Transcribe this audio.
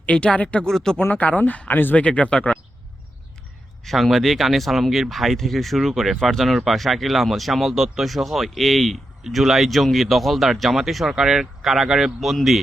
এটা আরেকটা গুরুত্বপূর্ণ কারণ আনিস ভাইকে গ্রেপ্তার করা। সাংবাদিক আনিস আলমগীর ভাই থেকে শুরু করে ফারজানুর শাকিল আহমদ, শ্যামল দত্ত সহ এই জুলাই জঙ্গি দখলদার জামাতি সরকারের কারাগারে বন্দী।